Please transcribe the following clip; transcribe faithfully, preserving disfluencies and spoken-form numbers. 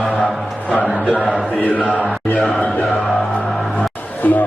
ปัญจศีลายาจา นะ